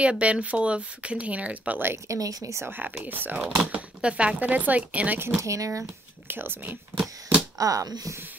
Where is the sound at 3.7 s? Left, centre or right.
Right.